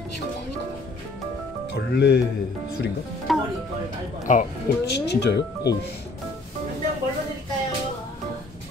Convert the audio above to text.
이거 봐, 이거 봐. 벌레 술인가? 벌이 벌 말벌. 아, 진짜요? 오. 한 병 뭘로 드릴까요?